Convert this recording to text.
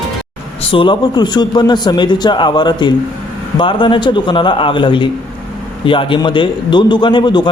सोलापूर कृषी उत्पन्न समितीच्या आवारातील बारदाण्याच्या दुकानाला आग लागली. या आगीमध्ये दोन दुकाने व दुकान.